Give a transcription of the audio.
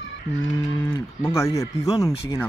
뭔가 이게 비건 음식이나.